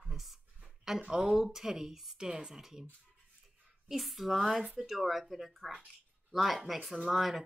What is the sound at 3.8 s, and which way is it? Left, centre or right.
Speech, centre.